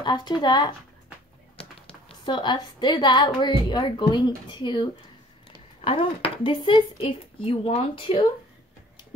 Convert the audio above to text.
After that, we are going to, this is if you want to.